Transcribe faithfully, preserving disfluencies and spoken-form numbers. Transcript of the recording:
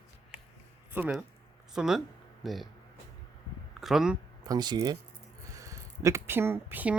쏘면 쏘는 네, 그런 방식의 이렇게 피, 피면.